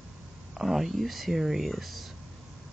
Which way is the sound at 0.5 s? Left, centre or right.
Centre.